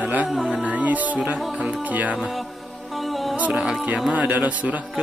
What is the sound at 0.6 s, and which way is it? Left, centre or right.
A man's voice, right.